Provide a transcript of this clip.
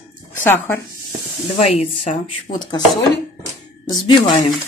Сахар, 2 яйца, щепотка соли. Взбиваем.